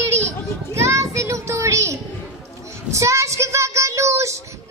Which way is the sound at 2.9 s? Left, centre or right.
Right.